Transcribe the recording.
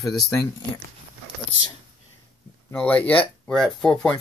For this thing. Here, no light yet. We're at 4.